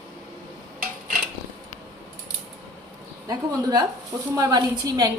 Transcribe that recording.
দেখো বন্ধুরা, প্রথমবার বানিয়েছি ম্যাঙ্গো।